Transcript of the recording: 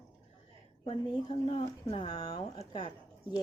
วันนี้ข้างนอกหนาวอากาศเย็น